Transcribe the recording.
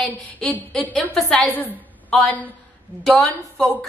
And it emphasizes on don't focus.